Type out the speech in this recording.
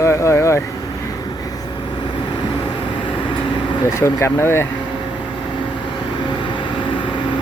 โอ้ยโอ้ย อย่าชนกันนะเว้ย